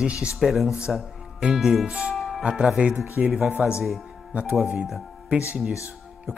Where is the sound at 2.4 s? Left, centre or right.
Centre.